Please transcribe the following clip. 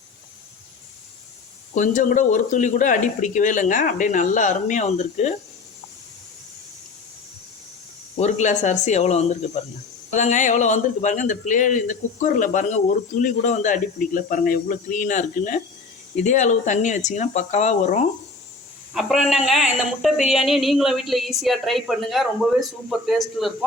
கொஞ்சம் கூட ஒரு துளி கூட அடி பிடிக்கவே இல்லைங்க. அப்படியே நல்லா அருமையாக வந்திருக்கு. ஒரு கிளாஸ் அரிசி எவ்வளோ வந்திருக்கு பாருங்கள். அதாங்க எவ்வளோ வந்திருக்கு பாருங்கள். இந்த குக்கரில் பாருங்கள், ஒரு துளி கூட வந்து அடி பிடிக்கல பாருங்கள், எவ்வளோ க்ளீனாக இருக்குன்னு. இதே அளவு தண்ணி வச்சிங்கன்னா பக்காவாக வரும். அப்புறம் என்னங்க, இந்த முட்டை பிரியாணியை நீங்களும் வீட்டில் ஈஸியாக ட்ரை பண்ணுங்கள். ரொம்பவே சூப்பர் டேஸ்ட்டில் இருக்கும்.